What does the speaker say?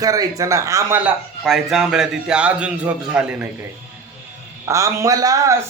करायचं ना आम्हाला. काय जांभळ्या तिथे अजून झोप झाली नाही काय आम्हाला.